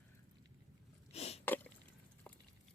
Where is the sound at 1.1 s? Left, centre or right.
Left.